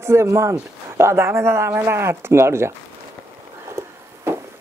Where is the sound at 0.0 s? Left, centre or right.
Right.